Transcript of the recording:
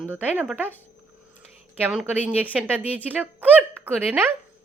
তাই না পটাশ? কেমন করে ইঞ্জেকশনটা দিয়েছিল, কুট করে না?